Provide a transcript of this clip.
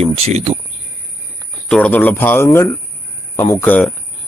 ചെയ്തു. തുടർന്നുള്ള ഭാഗങ്ങൾ നമുക്ക്.